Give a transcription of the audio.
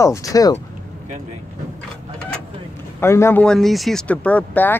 Too. Can be. I remember when these used to burp back.